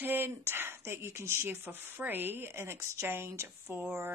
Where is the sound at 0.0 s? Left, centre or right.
Right.